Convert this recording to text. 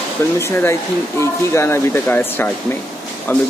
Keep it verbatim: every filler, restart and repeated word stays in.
film में शायद I think एक ही गाना अभी तक आया स्टार्ट में, और मेरे